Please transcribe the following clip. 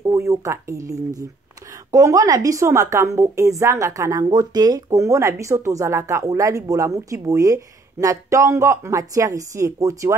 Oyoka elengi. Kongo na biso makambo ezangaka nango te. Kongo na biso tozalaka olali bolamuki boye na ntongo, matière esi ekoti.